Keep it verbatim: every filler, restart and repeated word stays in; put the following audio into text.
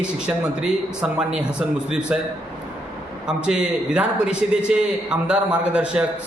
शिक्षण मंत्री सन्माननीय हसन मुश्रीफ साहेब, आमचे विधान परिषदेचे आमदार मार्गदर्शक.